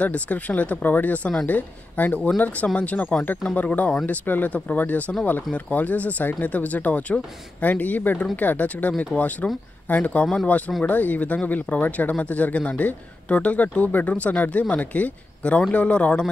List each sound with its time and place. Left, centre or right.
0.0 s speech: left